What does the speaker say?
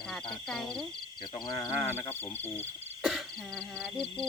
ขาดแต่ไกลเด้ เดี๋ยวต้อง55นะครับผมปู หาหาได้ปู